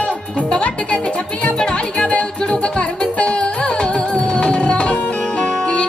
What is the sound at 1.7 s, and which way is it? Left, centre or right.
Music, left.